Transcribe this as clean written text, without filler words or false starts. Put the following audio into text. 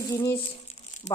জিনিস।